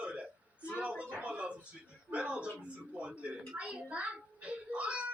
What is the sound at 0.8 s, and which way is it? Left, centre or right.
A woman's voice, right.